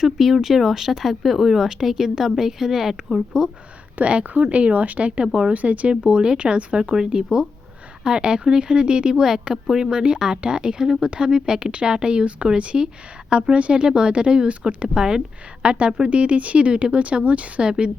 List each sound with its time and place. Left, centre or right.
0.0 s speech: centre
3.9 s speech: right
6.9 s speech: centre
15.6 s speech: right